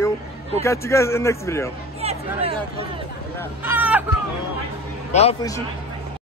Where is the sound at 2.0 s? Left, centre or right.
Right.